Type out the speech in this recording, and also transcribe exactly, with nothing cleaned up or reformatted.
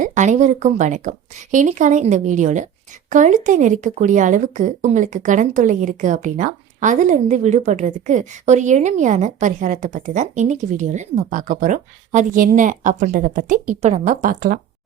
அனைவருக்கும் வணக்கம். இன்னைக்கான இந்த வீடியோவில் கழுத்தை நெரிக்கக்கூடிய அளவுக்கு உங்களுக்கு கடன் தொல்லை இருக்குது அப்படின்னா அதிலிருந்து விடுபடுறதுக்கு ஒரு எளிமையான பரிகாரத்தை பற்றி தான் இன்னைக்கு வீடியோவில் நம்ம பார்க்க போகிறோம். அது என்ன அப்படின்றத பற்றி இப்போ நம்ம பார்க்கலாம்.